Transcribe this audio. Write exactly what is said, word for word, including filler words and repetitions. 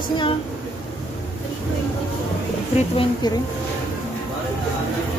Niya. three twenty rin.